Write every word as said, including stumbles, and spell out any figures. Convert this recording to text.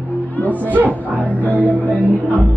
No sé,